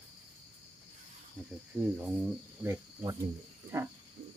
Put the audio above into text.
นี่ก็คือของเลขงวดนี้ ค่ะ